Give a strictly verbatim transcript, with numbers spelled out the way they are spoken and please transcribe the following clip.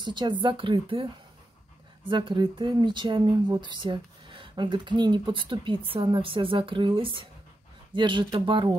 Сейчас закрыты, закрыты мечами, вот вся. Он говорит, к ней не подступиться, она вся закрылась, держит оборону.